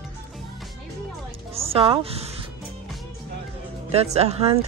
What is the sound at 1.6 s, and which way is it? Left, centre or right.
Speech, centre.